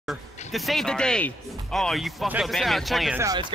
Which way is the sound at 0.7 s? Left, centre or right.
Centre.